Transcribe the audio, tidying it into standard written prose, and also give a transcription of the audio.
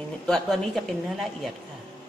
ตัวนี้จะเป็นเนื้อละเอียดค่ะ